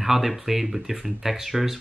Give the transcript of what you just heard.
How they played with different textures.